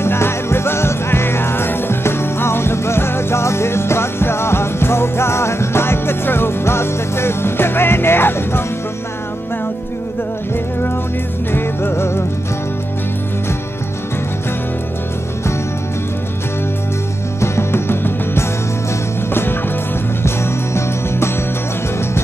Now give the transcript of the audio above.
Night rivers and on the verge of destruction, spoken like a true prostitute, dripping it come from my mouth to the hair on his neighbor.